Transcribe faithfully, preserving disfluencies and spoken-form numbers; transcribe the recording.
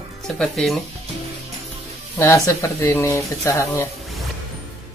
Seperti ini. Nah, seperti ini pecahannya.